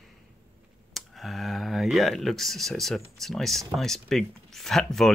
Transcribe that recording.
Yeah, it looks, so it's a nice big fat volume.